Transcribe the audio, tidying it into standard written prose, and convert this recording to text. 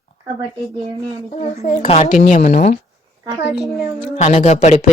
కాబట్టి దేవుని అనుగ్రహము కాఠిన్యమును కాఠిన్యమును అనగా పడిపోయి.